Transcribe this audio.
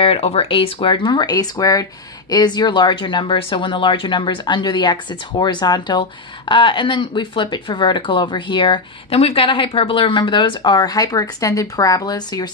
Over a squared. Remember, a squared is your larger number, so when the larger number is under the x, it's horizontal. And then we flip it for vertical over here. Then we've got a hyperbola. Remember, those are hyperextended parabolas, so your